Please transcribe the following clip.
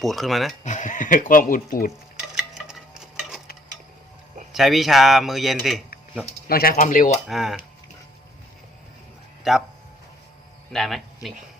ปูดขึ้นมานะ ความอุดปูด ใช้วิชามือเย็นสิ ต้องใช้ความเร็วอ่ะ จับ ได้ไหมนี่